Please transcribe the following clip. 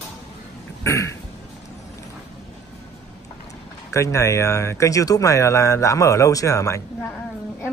Kênh này, kênh YouTube này là đã mở lâu chưa hả Mạnh? Dạ, em.